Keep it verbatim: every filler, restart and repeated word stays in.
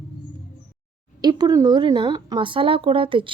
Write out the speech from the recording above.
ఇప్పుడు నూరిన మసాలా కూడా తెచ్చి.